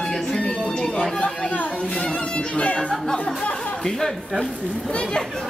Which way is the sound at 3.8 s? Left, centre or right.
Centre.